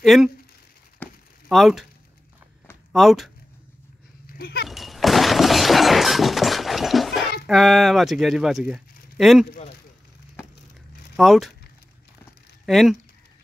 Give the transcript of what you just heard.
In, out, out. بچ گیا جی، بچ گیا۔ In, out, in.